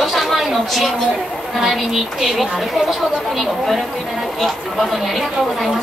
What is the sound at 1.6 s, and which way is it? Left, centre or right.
Speech, centre.